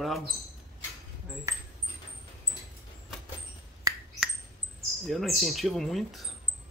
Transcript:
Brabo. Aí. Eu não incentivo muito.